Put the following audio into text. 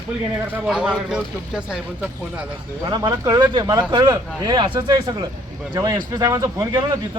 घेण्याकरता बॉडी अहो, तुमच्या साहेबांचा फोन आला सर. मला कळलं ते, मला कळलं. हे असंच आहे सगळं. जेव्हा SP साहेबांचा फोन केला ना तिथं.